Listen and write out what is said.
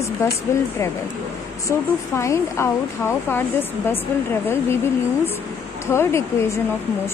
Bus will travel. So to find out how far this bus will travel, we will use third equation of motion.